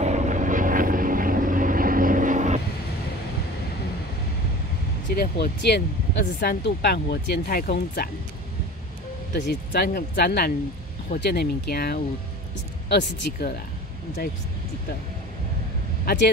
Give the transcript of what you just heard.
这个火箭23度半火箭太空展，就是展览火箭的物件有20几个啦，毋知几多。啊，这。